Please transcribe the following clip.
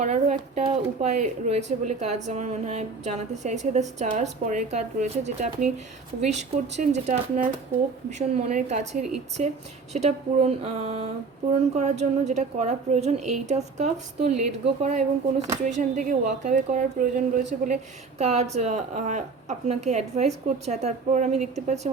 করারও একটা উপায় রয়েছে বলে কার্ডস আমার মনে হয় জানাতে চাইছে। The stars পরের কার্ড রয়েছে, যেটা আপনি উইশ করছেন, যেটা আপনার হোপ, ভীষণ মনের কাছের ইচ্ছে, সেটা পূরণ করার জন্য যেটা করা প্রয়োজন, eight of cups. তো let go করা এবং কোনো সিচুয়েশান থেকে ওয়াক অ্যাওয়ে করার প্রয়োজন রয়েছে বলে কার্ডস আপনাকে অ্যাডভাইস করছে। আর তারপর আমি দেখতে পাচ্ছি।